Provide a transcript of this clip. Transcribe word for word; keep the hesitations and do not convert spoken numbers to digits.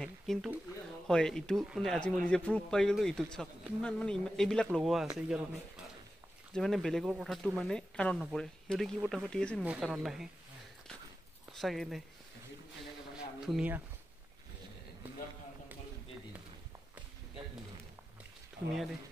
কিন্তু হয়, এইটো মানে আজি মই নিজে প্ৰুফ পাই গ'লোঁ। এইটোত চাওক কিমান মানে ইমান এইবিলাক লগোৱা আছে এইকাৰণে যে মানে বেলেগৰ কথাটো মানে কাণত নপৰে। সিহঁতে কি কথা পাতি আছে মোৰ কাণত নাহে। সঁচাকৈ দে, ধুনীয়া ধুনীয়া দে।